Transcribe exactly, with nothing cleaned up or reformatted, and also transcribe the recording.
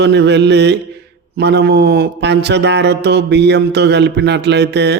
వెళ్ళి మనము పంచదారతో బియ్యంతో కలిపినట్లయితే.